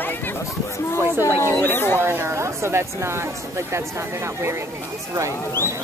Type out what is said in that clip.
Like, so like you wouldn't foreigner. So that's not, they're not wearing Right.